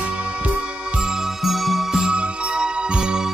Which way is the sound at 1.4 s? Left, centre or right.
Centre.